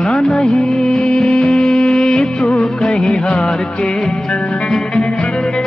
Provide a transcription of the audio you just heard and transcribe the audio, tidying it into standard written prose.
नहीं तू कहीं हार के।